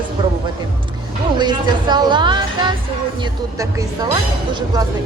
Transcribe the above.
Спробувати. Ну, листя салата. Сьогодні тут такий салат дуже класний.